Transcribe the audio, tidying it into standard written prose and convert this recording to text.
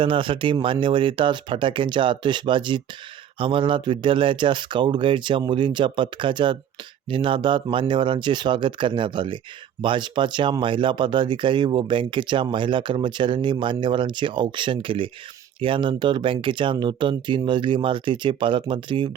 उद्घाटनासाठी मान्यवर येताच फटाक्यांच्या आतषबाजीत, अमरनाथ विद्यालयाच्या स्काउट गाईडच्या मुलींच्या पथकाच्या निनादात मान्यवरांचे स्वागत करण्यात आले. भाजपाच्या महिला पदाधिकारी व बँकेच्या महिला कर्मचाऱ्यांनी मान्यवरांचे औक्षण केले. यानंतर बँकेच्या नूतन तीन मजली इमारतीचे पालकमंत्री.